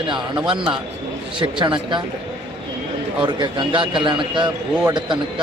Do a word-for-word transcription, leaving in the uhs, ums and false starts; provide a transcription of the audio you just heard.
ಹಣವನ್ನು ಶಿಕ್ಷಣಕ್ಕೆ, ಅವ್ರಿಗೆ ಗಂಗಾ ಕಲ್ಯಾಣಕ್ಕೆ, ಭೂ ಒಡೆತನಕ್ಕೆ.